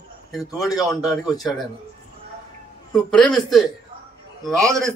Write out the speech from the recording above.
నీకు తోడుగా ఉండడానికి వచ్చాడు ఆయన. నువ్వు ప్రేమిస్తే, నువ్వు ఆదరిస్తే.